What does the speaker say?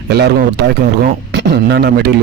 எல்லாருக்கும் ஒரு தயக்கம் இருக்கும், என்னென்ன மெட்டீரியல்.